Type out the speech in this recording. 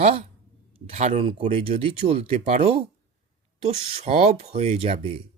ধারণ করে যদি চলতে পারো তো সব হয়ে যাবে।